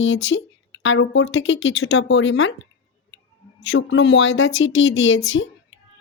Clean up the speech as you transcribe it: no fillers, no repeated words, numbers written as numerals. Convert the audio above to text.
নিয়েছি আর উপর থেকে কিছুটা পরিমাণ শুকনো ময়দা ছিটিয়ে দিয়েছি।